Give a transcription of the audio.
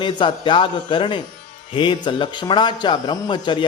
त्याग करणे हेच लक्ष्मणाच्या ब्रह्मचर्य.